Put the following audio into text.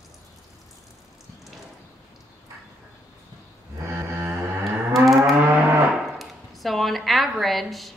So on average,